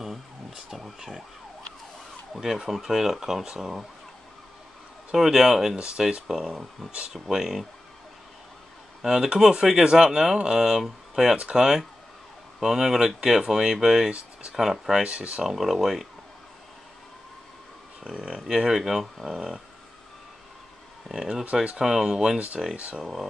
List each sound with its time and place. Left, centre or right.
0.7 s speech: centre
2.3 s speech: centre
5.1 s speech: centre
5.8 s speech: centre
6.9 s speech: right
7.2 s speech: centre
9.0 s speech: centre
15.0 s speech: right
15.4 s speech: centre
18.0 s speech: centre
21.1 s speech: centre
22.8 s speech: right